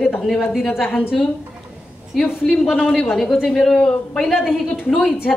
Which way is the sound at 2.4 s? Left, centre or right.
Centre.